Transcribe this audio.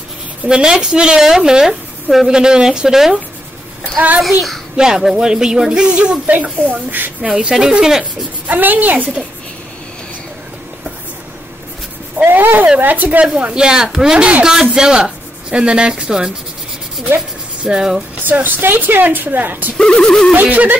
In the next video, Mayor, what are we gonna do in the next video? Yeah, but what? But you already. We're gonna do a big orange. No, you said he was gonna. A minion. Oh, that's a good one. Yeah, we're gonna do Godzilla in the next one. Yep. So stay tuned for that. Make sure to